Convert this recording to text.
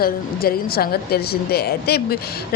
జరిగిన సంగతి తెలిసిందే. అయితే.